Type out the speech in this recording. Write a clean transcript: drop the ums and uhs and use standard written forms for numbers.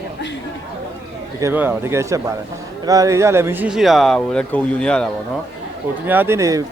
တကယ်ပြောတာပါတကယ်ရှက်ပါတယ်တခါလေရလည်းမရှိရှိတာဟိုလည်းဂုံယူနေရတာပေါ့နော်ဟိုသူများတင်းတွေ။